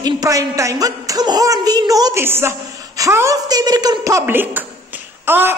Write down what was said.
In prime time. But come on, we know this. Half the American public are